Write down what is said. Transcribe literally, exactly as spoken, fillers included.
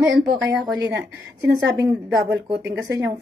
Ngayon po, kaya ako lina, sinasabing double coating kasi yung